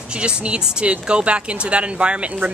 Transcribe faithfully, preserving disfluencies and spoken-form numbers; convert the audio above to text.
She just needs to go back into that environment and remember.